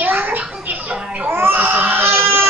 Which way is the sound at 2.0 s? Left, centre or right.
Right.